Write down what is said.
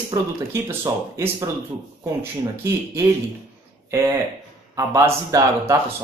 Esse produto aqui, pessoal, esse produto contínuo aqui, ele é a base d'água, tá, pessoal?